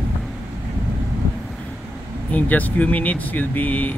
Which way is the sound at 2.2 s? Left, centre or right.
Left.